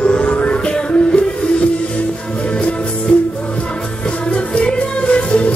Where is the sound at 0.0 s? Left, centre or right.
Left.